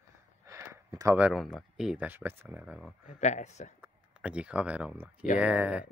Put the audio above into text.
Mint haveromnak. Édes beceneve van. Persze. Egyik haveromnak. Yeah.